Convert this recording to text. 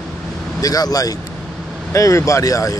They got like everybody out here.